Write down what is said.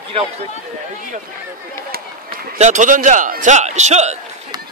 자, 도전자. 자, 슛!